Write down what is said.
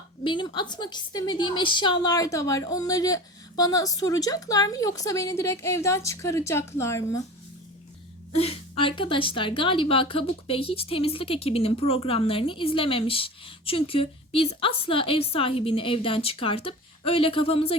Benim atmak istemediğim eşyalar da var. Onları bana soracaklar mı yoksa beni direkt evden çıkaracaklar mı? Arkadaşlar, galiba Kabuk Bey hiç temizlik ekibinin programlarını izlememiş. Çünkü biz asla ev sahibini evden çıkartıp öyle kafamıza